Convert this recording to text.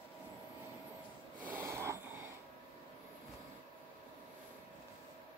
(no speech)